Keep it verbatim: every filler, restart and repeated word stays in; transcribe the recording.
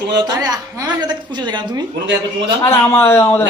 চুমো দাও তো। আরে হাঁস এটা পুষেছে কেন তুমি? কোনকে একবার চুমো দাও। আরে আমার আমাদের।